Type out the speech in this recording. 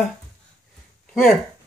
Come here.